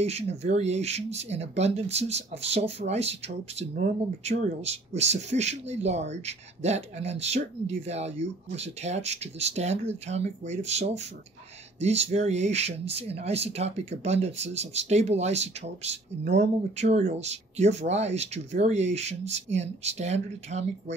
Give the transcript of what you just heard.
Of variations in abundances of sulfur isotopes in normal materials was sufficiently large that an uncertainty value was attached to the standard atomic weight of sulfur. These variations in isotopic abundances of stable isotopes in normal materials give rise to variations in standard atomic weight.